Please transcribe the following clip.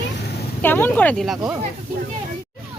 কেমন করে দিলা গো?